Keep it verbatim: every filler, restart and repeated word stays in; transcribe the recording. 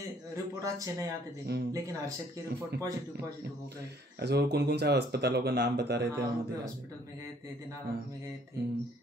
Report अच्छे नहीं आते थे, लेकिन हर्षद के report positive positive हो गए। अच्छा, और कौन कौन सा अस्पतालों का नाम बता रहे थे? हाँ, हॉस्पिटल में गए थे, दीनानाथ में गए थे। हम्म।